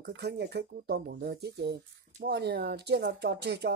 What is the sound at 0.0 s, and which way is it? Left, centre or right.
Speech, right.